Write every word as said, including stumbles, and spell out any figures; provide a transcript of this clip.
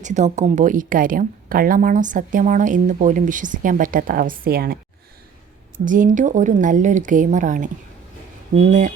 നോക്കുമ്പോൾ ഇക്കാര്യം കള്ളമാണോ സത്യമാണോ എന്ന് പോലും വിശ്വസിക്കാൻ പറ്റാത്ത അവസ്ഥയാണ്. ജിന്റോ ഒരു നല്ലൊരു ഗെയിമറാണ്. ഇന്ന്.